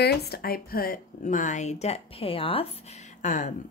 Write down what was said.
First, I put my debt payoff.